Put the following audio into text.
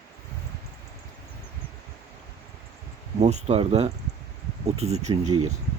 Mostar'da 33. yıl.